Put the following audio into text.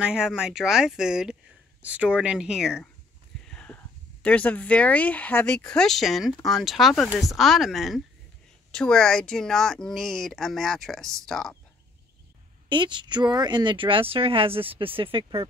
I have my dry food stored in here. There's a very heavy cushion on top of this ottoman to where I do not need a mattress top. Each drawer in the dresser has a specific purpose.